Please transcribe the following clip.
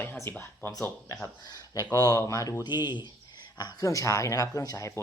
150 บาทพร้อมส่งนะครับ แล้วก็มาดูที่เครื่องฉายนะครับ เครื่องฉาย